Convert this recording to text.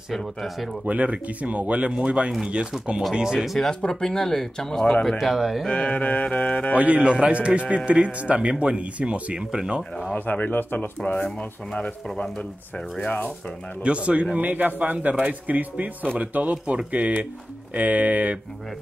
Sirvo, te sirvo. Huele riquísimo, huele muy vainillesco, como dice. Si das propina, le echamos copeteada, ¿eh? Oye, y los Rice Krispie Treats también buenísimos siempre, ¿no? Mira, vamos a abrirlos, estos los probaremos una vez probando el cereal, pero una vez los Yo soy abriremos. Mega fan de Rice Krispies, sobre todo porque